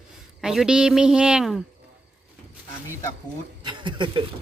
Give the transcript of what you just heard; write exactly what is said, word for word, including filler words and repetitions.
อายุดีมีแห้ง อามีตาพูด